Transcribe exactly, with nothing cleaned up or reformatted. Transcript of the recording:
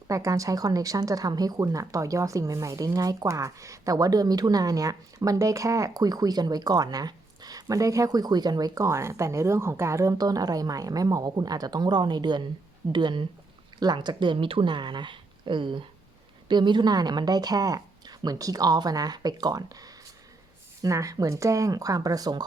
แต่การใช้ connection จะทำให้คุณนะต่อยอดสิ่งใหม่ ๆ ได้ง่ายกว่า แต่ว่าเดือนมิถุนาเนี้ยมันได้แค่คุยคุยกันไว้ก่อนนะ มันได้แค่คุยคุยกันไว้ก่อน แต่ในเรื่องของการเริ่มต้นอะไรใหม่แม่หมอว่าคุณอาจจะต้องรอในเดือนเดือนหลังจากเดือนมิถุนานะ เออ เดือนมิถุนาเนี่ยมันได้แค่เหมือน kick off นะไปก่อนนะ เหมือนแจ้งความประสงค์